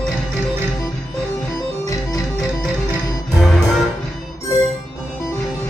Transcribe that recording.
(no speech)